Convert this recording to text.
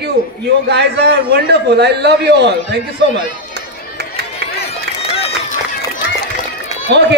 You guys are wonderful. I love you all. Thank you so much. Okay.